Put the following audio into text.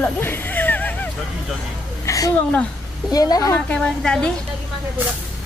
Lagi. Turun dah. Yelah. Makan pagi tadi.